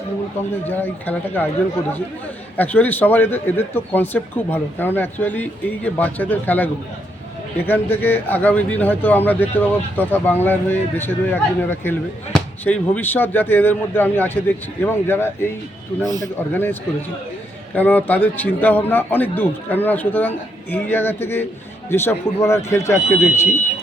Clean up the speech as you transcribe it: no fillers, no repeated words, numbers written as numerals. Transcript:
তৃণমূল কংগ্রেস যারা এই খেলাটাকে আয়োজন করেছে, অ্যাকচুয়ালি সবার এদের তো কনসেপ্ট খুব ভালো। কেননা অ্যাকচুয়ালি এই যে বাচ্চাদের খেলাগুলো, এখান থেকে আগামী দিন হয়তো আমরা দেখতে পাবো তথা বাংলার হয়ে, দেশের হয়ে একদিন এরা খেলবে। সেই ভবিষ্যৎ যাতে এদের মধ্যে আমি আছে দেখছি। এবং যারা এই টুর্নামেন্টটাকে অর্গানাইজ করেছে, কেননা তাদের চিন্তাভাবনা অনেক দূর। কেননা সুতরাং এই জায়গা থেকে যেসব ফুটবলার খেলছে আজকে দেখছি।